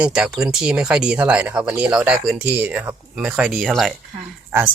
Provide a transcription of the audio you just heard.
นื่องจากพื้นที่ไม่ค่อยดีเท่าไหร่นะครับ วันนี้เราได้พื้นที่นะครับ ไม่ค่อยดีเท่าไหร่ ค่ะ